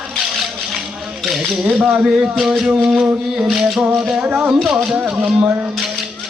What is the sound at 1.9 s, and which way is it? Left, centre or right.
Speech, right.